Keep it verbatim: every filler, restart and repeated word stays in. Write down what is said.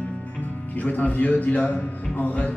qui jouait un vieux Dylan en ré.